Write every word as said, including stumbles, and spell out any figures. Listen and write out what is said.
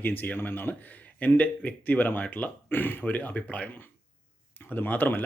ചെയ്യണമെന്നാണ് എന്റെ വ്യക്തിപരമായിട്ടുള്ള ഒരു അഭിപ്രായം. അത് മാത്രമല്ല.